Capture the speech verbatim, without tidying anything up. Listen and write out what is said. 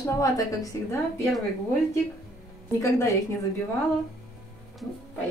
Страшновато, как всегда, первый гвоздик. Никогда я их не забивала. Ну, поехали.